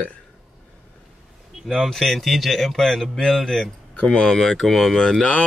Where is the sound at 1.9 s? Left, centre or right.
Centre.